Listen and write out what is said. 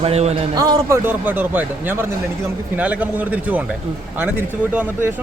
പഴയ പോലെ തന്നെ. ആ, ഉറപ്പായിട്ടും ഉറപ്പായിട്ടും ഉറപ്പായിട്ടും. ഞാൻ പറഞ്ഞില്ല, എനിക്ക് നമുക്ക് ഫിനാലൊക്കെ നമുക്ക് ഒന്നുകൂടി തിരിച്ചു പോകണ്ടേ. അങ്ങനെ തിരിച്ചു പോയിട്ട് വന്നിട്ട് ശേഷം.